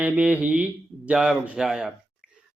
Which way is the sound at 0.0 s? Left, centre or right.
Right.